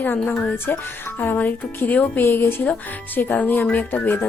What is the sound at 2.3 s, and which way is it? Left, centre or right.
Speech, left.